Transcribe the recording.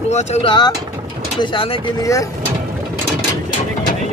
चौराहा ले जाने के लिए।